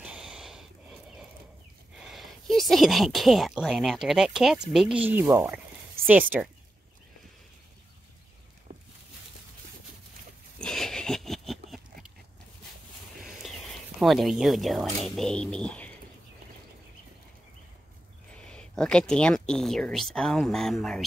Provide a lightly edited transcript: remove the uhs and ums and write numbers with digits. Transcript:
You see that cat laying out there? That cat's big as you are. Sister. What are you doing, baby? Look at them ears. Oh, my mercy.